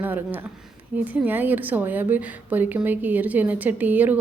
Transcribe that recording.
ഉറങ്ങുക. ഇത് ഞാൻ ഈ ഒരു സോയാബീൻ പൊരിക്കുമ്പോഴേക്ക് ഈ ഒരു ചീനച്ചട്ടി ഈ ഒരു.